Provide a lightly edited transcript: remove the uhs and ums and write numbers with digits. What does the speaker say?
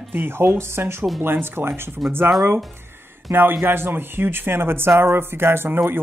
The whole Sensual Blends collection from Azzaro. Now, you guys know I'm a huge fan of Azzaro. If you guys don't know it, you'll